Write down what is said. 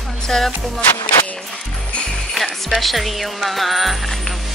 Ang sarap po mamili. Na, especially yung mga ano,